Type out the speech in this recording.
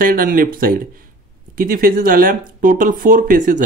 Side आणि left side. किती faces झाल्या? Total four faces.